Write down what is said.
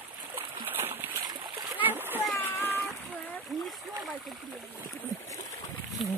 Не.